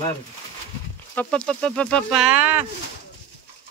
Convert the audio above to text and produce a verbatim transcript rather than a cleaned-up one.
Papa.